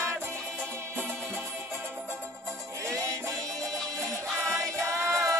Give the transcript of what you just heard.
Ini.